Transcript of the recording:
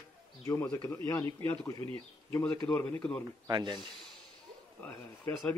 जो मज़ा यहाँ नहीं, यहाँ तो कुछ भी नहीं है। जो मज़ा किन्नौर में नहीं, किन्नौर में। हाँ जी, हाँ जी। पैसा भी।